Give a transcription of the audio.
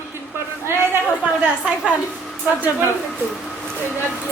এই দেখো পাউডার সাইফান তোর জন্য।